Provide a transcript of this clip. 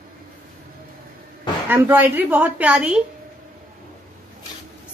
Embroidery बहुत प्यारी।